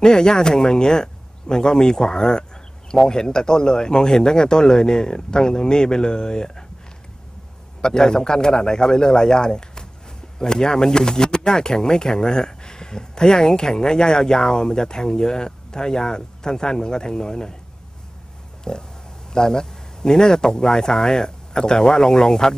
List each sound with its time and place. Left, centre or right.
0.0 s speech: left
7.8 s speech: left
18.6 s a sound: left
19.3 s speech: centre